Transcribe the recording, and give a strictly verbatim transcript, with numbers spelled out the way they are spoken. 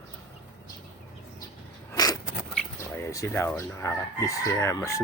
O, ayan sila, oh, nakaka-at least uh, mas.